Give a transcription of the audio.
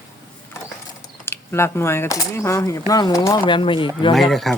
หลักหน่วยก็สิมีหอหีบนอหนูวอแหวนมาอีก ไม่นะครับ